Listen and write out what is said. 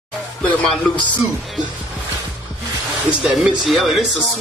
Look at my new suit. It's that Missy Elliott. It's a